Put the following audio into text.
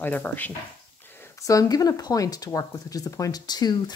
Either version. So I'm given a point to work with, which is the point 2,